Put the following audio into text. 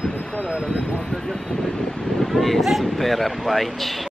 E superb aici.